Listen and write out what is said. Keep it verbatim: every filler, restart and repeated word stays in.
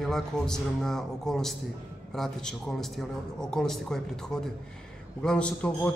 Lako obzirom na okolnosti, prateće okolnosti, okolnosti koje prethode. Uglavnom su to vode.